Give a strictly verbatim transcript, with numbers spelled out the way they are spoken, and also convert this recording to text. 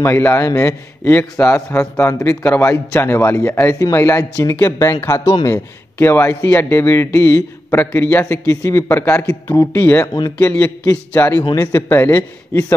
महिलाएं में एक साथ हस्तांतरित करवाई जाने वाली है। ऐसी महिलाएं जिनके बैंक खातों में के वाई सी या D B T प्रक्रिया से किसी भी प्रकार की त्रुटि है, उनके लिए किस्त जारी होने से पहले इस।